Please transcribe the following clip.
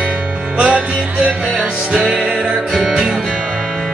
Well, I did the best that I could do.